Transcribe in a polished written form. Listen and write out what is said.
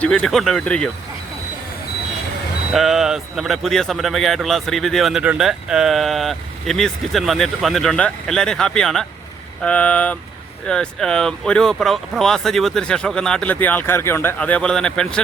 വീട്ടിൽ കൊണ്ട് വിട്ടിരിക്കും. നമ്മുടെ പുതിയ സംരംഭകയായിട്ടുള്ള ശ്രീവിദ്യ വന്നിട്ടുണ്ട്. എമീസ് കിച്ചൺ വന്നിട്ടുണ്ട്. എല്ലാവരും ഹാപ്പിയാണ്. ഒരു പ്രവാസ ജീവിതത്തിന് ശേഷമൊക്കെ നാട്ടിലെത്തിയ ആൾക്കാരൊക്കെ ഉണ്ട്. അതേപോലെ തന്നെ പെൻഷൻ.